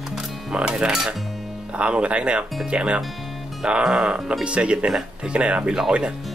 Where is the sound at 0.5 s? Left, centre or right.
Right.